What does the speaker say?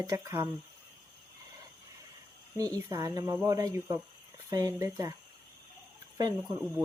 จักคำ นี่อีสานน่ะมาเว้าได้อยู่กับแฟนเด้อจ้ะ แฟนเป็นคนอุบล